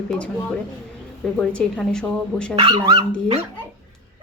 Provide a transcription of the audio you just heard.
পেছন করে করেছে। এখানে সব বসে আছে লাইন দিয়ে।